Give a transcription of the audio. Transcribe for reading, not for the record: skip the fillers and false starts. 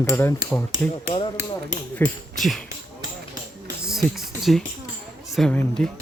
140, 50, 60, 70.